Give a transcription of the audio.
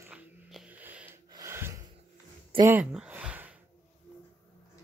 Then.